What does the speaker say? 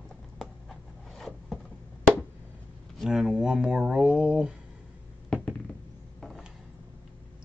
And one more roll.